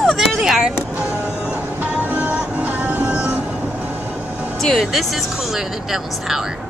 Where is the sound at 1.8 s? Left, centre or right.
Right.